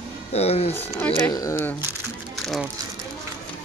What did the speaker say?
Okay. Oh.